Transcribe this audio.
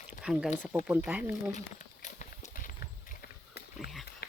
Hanggang sa pupuntahan mo. Ayan.